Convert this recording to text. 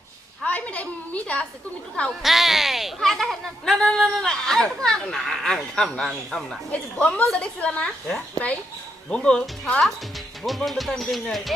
High মিঠাই মিঠা আছে, তুমি একটু খাও। খাই দেখেন না। না না না না না না, আমি খাম না, আমি খাম না। এই যে বম্বলটা দেখছিলা না? হ্যাঁ? ভাই। বোম্বল? হ্যাঁ। বোম্বলটা তো আমি দেখি নাই।